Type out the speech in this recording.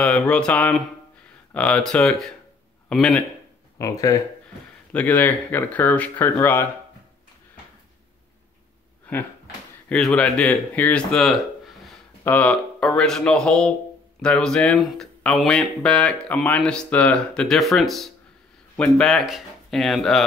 Real time took a minute. Okay, look at there, I got a curved curtain rod. Here's what I did. Here's the original hole that it was in. I went back, I minus the difference, went back and